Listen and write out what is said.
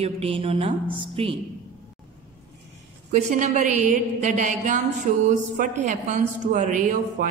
Obtained on a screen. Question number 8. The diagram shows what happens to a ray of